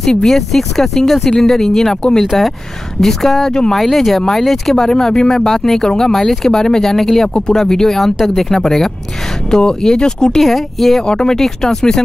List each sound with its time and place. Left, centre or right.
0.0 s speech: centre
3.7 s speech: centre
10.4 s speech: centre
11.1 s speech: centre